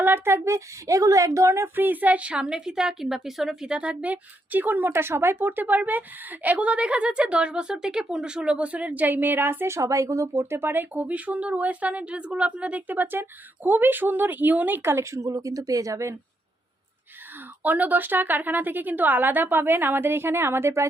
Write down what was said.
Colour থাকবে। এগুলো এক ধরনের ফ্রি সাইজ, সামনে ফিতা কিংবা পিছনে ফিতা থাকবে, চিকন মোটা সবাই পরতে পারবে। এগুলো দেখা যাচ্ছে 10 বছর থেকে 15-16 বছরের যেই মেয়েরা আছে সবাই এগুলো পরতে পারে। খুবই সুন্দর ওয়েস্টার্নের ড্রেসগুলো আপনারা দেখতে পাচ্ছেন, খুবই সুন্দর ইউনিক কালেকশনগুলো কিন্তু পেয়ে যাবেন। অন্য 10টা কারখানা থেকে কিন্তু আলাদা পাবেন। আমাদের এখানে আমাদের প্রায়।